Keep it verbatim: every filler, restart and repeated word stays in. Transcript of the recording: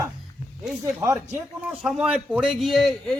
এই যে ঘর যে কোনো সময় পড়ে গিয়ে এই।